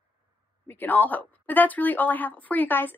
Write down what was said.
We can all hope. But that's really all I have for you guys.